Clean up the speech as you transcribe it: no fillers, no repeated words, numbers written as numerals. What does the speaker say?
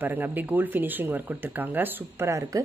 பாருங்க, அப்படி gold finishing work கொடுத்துருக்காங்க. சூப்பராக இருக்குது.